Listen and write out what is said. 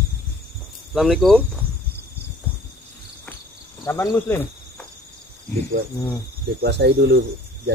Assalamualaikum. Sampean Muslim? Dikuasai dulu.